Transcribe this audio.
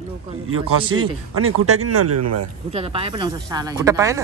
यो खसी। अनि खुट्टा किन नलिनु भयो? खुट्टा त पाए पनि आउँछ साला। खुट्टा पाएन?